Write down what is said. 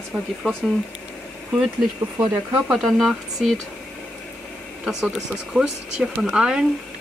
Erstmal die Flossen rötlich, bevor der Körper danach zieht. Das dort ist das größte Tier von allen.